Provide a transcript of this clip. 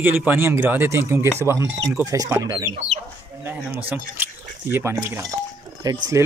के लिए पानी हम गिरा देते हैं क्योंकि सुबह हम इनको फ्रेश पानी डालेंगे। ठंडा है ना मौसम, तो ये पानी भी गिरा दें। एग्स ले।